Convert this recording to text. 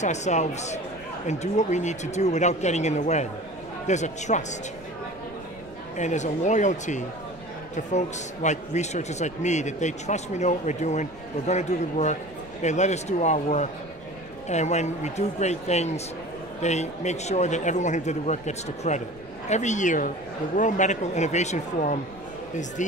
Ourselves and do what we need to do without getting in the way. There's a trust and there's a loyalty to folks like researchers like me that they trust we know what we're doing, we're going to do the work, they let us do our work, and when we do great things, they make sure that everyone who did the work gets the credit. Every year, the World Medical Innovation Forum is the